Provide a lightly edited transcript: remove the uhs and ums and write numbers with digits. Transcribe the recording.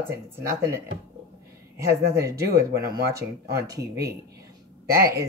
And it's nothing, it has nothing to do with what I'm watching on TV. That is.